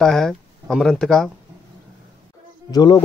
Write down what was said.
है अमरंत का। जो लोग